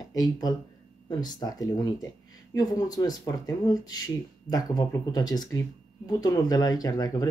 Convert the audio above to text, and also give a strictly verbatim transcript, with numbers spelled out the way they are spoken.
Apple în Statele Unite. Eu vă mulțumesc foarte mult și dacă v-a plăcut acest clip, butonul de like, iar dacă vreți.